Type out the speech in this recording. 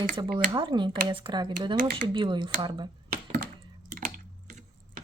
Яйця були гарні та яскраві, додамо ще білої фарби.